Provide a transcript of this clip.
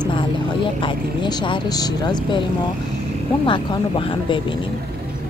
محله های قدیمی شهر شیراز بریم و اون مکان رو با هم ببینیم.